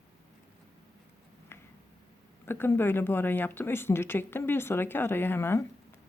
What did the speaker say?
Bakın böyle bu arayı yaptım. 3 zincir çektim. Bir sonraki araya hemen.